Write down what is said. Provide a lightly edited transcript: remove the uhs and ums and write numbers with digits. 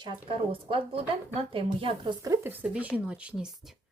Дівчатка, розклад буде на тему, як розкрити в собі жіночність.